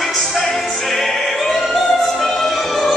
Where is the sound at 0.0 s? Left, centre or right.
Centre.